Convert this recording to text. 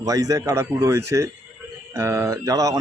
ভাইজ্যাগ আরাকু রয়েছে। যারা।